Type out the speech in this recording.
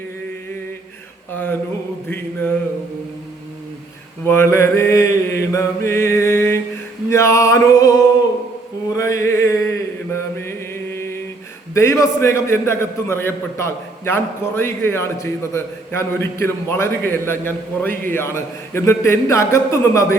അനുദിനവും വളരേണമേ, ഞാനോ കുറയേണമേ. ദൈവസ്നേഹം എന്റെ അകത്ത് നിറയപ്പെട്ടാൽ ഞാൻ കുറയുകയാണ് ചെയ്യുന്നത്. ഞാൻ ഒരിക്കലും വളരുകയല്ല, ഞാൻ കുറയുകയാണ്. എന്നിട്ട് എന്റെ അകത്ത് നിന്ന്.